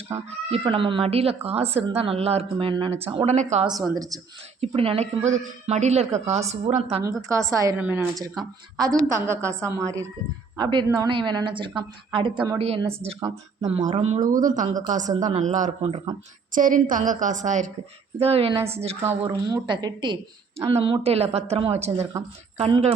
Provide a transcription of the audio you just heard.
இப்போ நம்ம மடியில் காசு இருந்தால் நல்லா இருக்குமேன்னு நினச்சான். உடனே காசு வந்துருச்சு. இப்படி நினைக்கும்போது மடியில் இருக்க காசு பூரா தங்க காசாக ஆயிரணுமே நினச்சிருக்கான். அதுவும் தங்க காசாக மாறியிருக்கு. அப்படி இருந்தவொடனே இவன் நினச்சிருக்கான், அடுத்த மடியும் என்ன செஞ்சுருக்கான், இந்த மரம் முழுவதும் தங்க காசு இருந்தால் நல்லா இருக்கும்ன்ருக்கான். சரின்னு தங்க காசாக இருக்குது. இதை என்ன செஞ்சுருக்கான், ஒரு மூட்டை கட்டி அந்த மூட்டையில் பத்திரமா வச்சுருந்துருக்கான். கண்கள்.